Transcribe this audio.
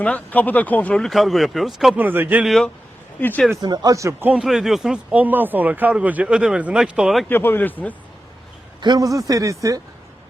Kapıda kontrollü kargo yapıyoruz. Kapınıza geliyor. İçerisini açıp kontrol ediyorsunuz. Ondan sonra kargocuya ödemenizi nakit olarak yapabilirsiniz. Kırmızı serisi.